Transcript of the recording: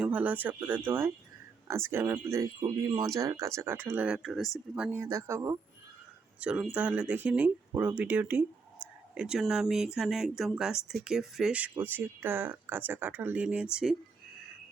ভালো আছি আপনাদের দোয়ায়। আজকে আমি আপনাদের খুবই মজার কাঁচা কাঁঠালের একটা রেসিপি বানিয়ে দেখাবো। চলুন তাহলে দেখে নিই পুরো ভিডিওটি। এর জন্য আমি এখানে একদম গাছ থেকে ফ্রেশ কচি একটা কাঁচা কাঁঠাল নিয়ে নিয়েছি।